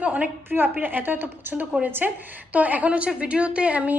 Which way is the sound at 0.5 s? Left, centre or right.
Right.